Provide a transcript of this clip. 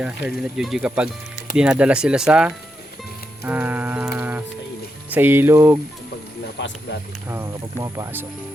Herlin at Joji kapag dinadala sila sa Sa ilog. Sa ilog. Pag napasok dati. Oh, kapag pumapasok.